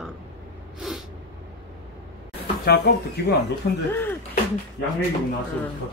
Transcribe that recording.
자, 아까부터 기분 안 좋던데. 약 먹이고 나서부터.